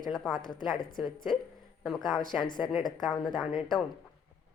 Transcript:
പാത്രത്തിൽ അടച്ച് വെച്ച് നമുക്ക് ആവശ്യാനുസരണം എടുക്കാവുന്നതാണ് കേട്ടോ.